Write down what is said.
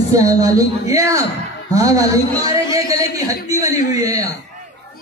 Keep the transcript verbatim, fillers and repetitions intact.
है मालिक। ये आप? हाँ मालिक। हमारे लिए गले की हड्डी बनी हुई है आप।